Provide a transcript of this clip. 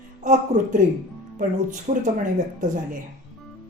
अकृत्रिम पण उत्स्फूर्तपणे व्यक्त झाले आहे.